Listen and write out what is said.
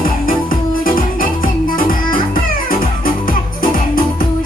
ತೂರಿನಿಂದ ಚಂದಮಾಮ. ಕತ್ತಲನ್ನು.